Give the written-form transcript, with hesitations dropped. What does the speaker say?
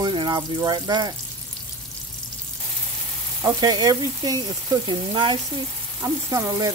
And I'll be right back. Okay, everything is cooking nicely. I'm just going to let